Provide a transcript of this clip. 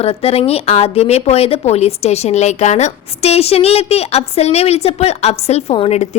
പുറത്തിറങ്ങി ആദ്യമേ പോയത് പോലീസ് സ്റ്റേഷനിലേക്കാണ്. സ്റ്റേഷനിലെത്തി അഫ്സലിനെ വിളിച്ചപ്പോൾ അഫ്സൽ ഫോൺ എടുത്തില്ല.